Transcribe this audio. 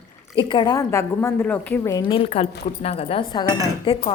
ఇక్కడ దగ్గుమందులోకి వేడి నీళ్ళు కలుపుకుంటున్నా కదా, సగం అయితే.